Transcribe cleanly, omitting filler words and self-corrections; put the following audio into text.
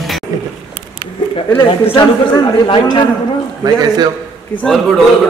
किसान किसान लाइट चालू करो। भाई कैसे हो? All good, all good.